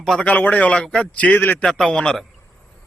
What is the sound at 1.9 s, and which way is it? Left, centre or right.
Speech, centre.